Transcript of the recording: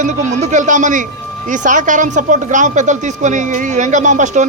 ముందుకు వెళ్తామని ఈ సహకారం సపోర్ట్ గ్రామ పెద్దలు తీసుకొని ఈ వెంగమాంబ స్టోన్.